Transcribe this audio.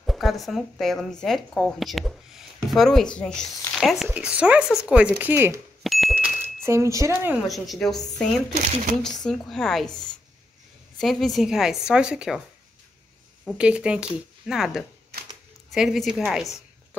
Por causa dessa Nutella, misericórdia. E foram isso, gente. Só essas coisas aqui, sem mentira nenhuma, gente, deu R$ 125. R$ 125, só isso aqui, ó. O que que tem aqui? Nada. R$ 125.